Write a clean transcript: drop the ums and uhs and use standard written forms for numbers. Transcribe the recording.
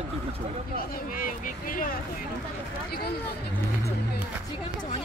나는 왜 여기 끌려와서 이렇게. 이거는 지금.